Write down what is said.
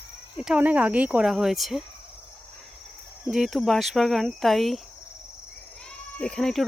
এটা অনেক আগেই করা হয়েছে, যেহেতু বাঁশবাগান তাই এখানে একটু।